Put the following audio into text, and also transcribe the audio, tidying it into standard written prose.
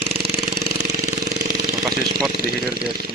Lokasi spot di hilir guys.